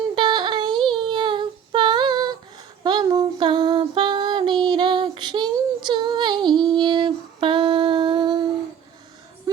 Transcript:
అయ్యప్ప, మము కాపాడి రక్షించు అయ్యప్ప.